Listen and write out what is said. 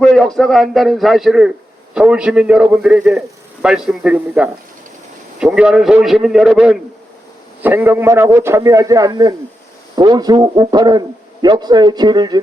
역사가 한다는 사실을 서울시민 여러분들에게 말씀드립니다. 존경하는 서울시민 여러분, 생각만 하고 참여하지 않는 보수 우파는 역사의 죄를.